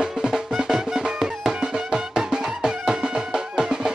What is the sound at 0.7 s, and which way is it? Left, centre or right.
Music, centre.